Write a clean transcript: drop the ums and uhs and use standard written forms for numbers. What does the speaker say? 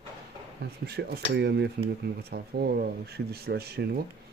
حيت ماشي أصلية 100% كما كتعرفوا، راه داكشي ديال السلعة الشينوا.